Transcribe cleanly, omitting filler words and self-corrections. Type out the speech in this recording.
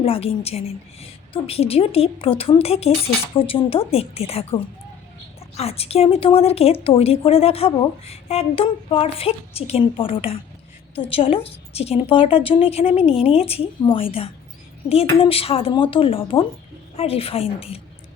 Blogging channel. তো ভিডিওটি প্রথম থেকে শেষ পর্যন্ত দেখতে থাকো। আজকে আমি তোমাদেরকে তৈরি করে দেখাবো একদম পারফেক্ট চিকেন পরোটা। তো চলো, চিকেন পরোটার জন্য এখানে আমি নিয়ে নিয়েছি ময়দা, দিয়ে দিলাম স্বাদ মতো লবণ আর রিফাইন তেল।